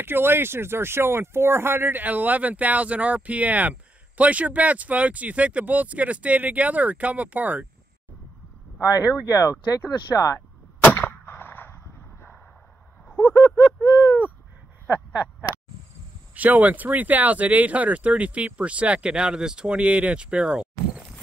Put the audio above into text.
Calculations are showing 411,000 RPM. Place your bets, folks. You think the bolt's going to stay together or come apart? All right, here we go. Taking the shot. Woo-hoo-hoo! Showing 3,830 feet per second out of this 28-inch barrel.